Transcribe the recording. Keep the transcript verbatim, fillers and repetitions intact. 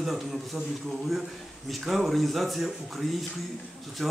Кандидатом на посаду міського голови міська організація Української соціал.